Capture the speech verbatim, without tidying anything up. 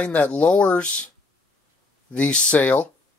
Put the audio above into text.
That lowers the sail.